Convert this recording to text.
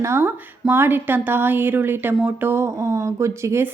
ಮಾಡಿಟ್ಟಂತಹ ಈರುಳ್ಳಿ, ಟೊಮೊಟೊ ಗೊಜ್ಜಿಗೆ.